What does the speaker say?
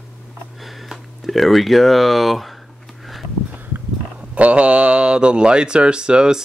There we go. Oh, the lights are so